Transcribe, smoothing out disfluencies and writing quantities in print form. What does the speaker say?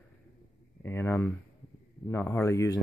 And I'm not hardly using